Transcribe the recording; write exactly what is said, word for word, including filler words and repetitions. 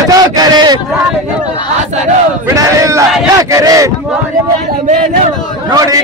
ಜೋಕರಿ ಬಿಡಲಿಲ್ಲ ಯಾಕರಿ ನೋಡಿ.